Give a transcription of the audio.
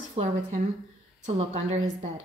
Floor with him to look under his bed.